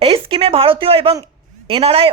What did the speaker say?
এই স্কিমে ভারতীয় এবং এনআরআই।